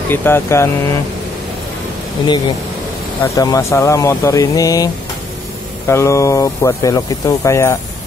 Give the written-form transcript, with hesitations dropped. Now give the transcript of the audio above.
Kita akan ini ada masalah motor ini kalau buat belok itu kayak.